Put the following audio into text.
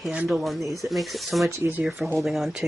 Handle on these. It makes it so much easier for holding on to.